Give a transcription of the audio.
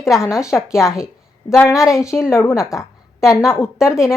राहणं शक्य आहे. जळणाऱ्यांशी लढू नका, त्यांना उत्तर देण्या.